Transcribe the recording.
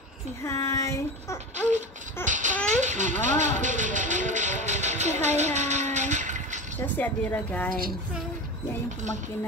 Say hi. Oo. Say hi, hi. Siya si Adira, guys. Yan yung pamangkin.